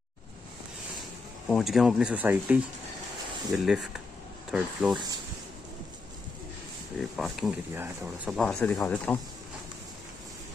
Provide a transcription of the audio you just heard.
पहुंच गया हूँ अपनी सोसाइटी। ये lift, third floor, ये पार्किंग एरिया है। थोड़ा सा बाहर से दिखा देता हूँ।